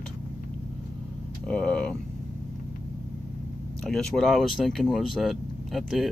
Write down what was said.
I guess what I was thinking was that at the